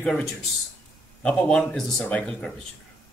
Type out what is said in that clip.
Curvatures. Number one is the cervical curvature.